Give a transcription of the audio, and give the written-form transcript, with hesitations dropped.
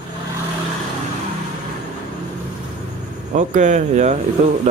Oke ya, itu.